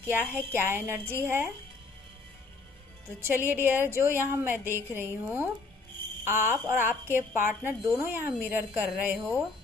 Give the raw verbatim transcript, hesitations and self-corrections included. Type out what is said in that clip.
क्या है, क्या एनर्जी है। तो चलिए डियर, जो यहाँ मैं देख रही हूँ, आप और आपके पार्टनर दोनों यहाँ मिरर कर रहे हो।